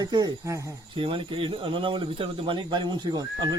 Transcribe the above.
হ্যাঁ হ্যাঁ। সেই মানিক ওনার নাম হলো বিচারপতি মানিক, বাড়ি মুন্সিগঞ্জ। আমরা।